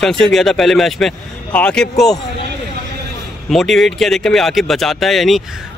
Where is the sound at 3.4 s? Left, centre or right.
Centre.